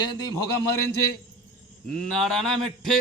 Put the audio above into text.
ஏந்தி முகம் அறிஞ்சு நடனமிட்டு.